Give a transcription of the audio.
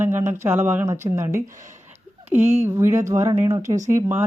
నాకు చాలా బాగా నచ్చిందండి. ఈ వీడియో ద్వారా నేను వచ్చేసి మా